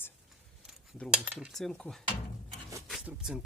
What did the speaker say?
Другу струбцинку. Струбцинки.